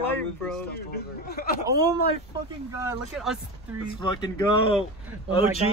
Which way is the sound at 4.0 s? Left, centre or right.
Centre.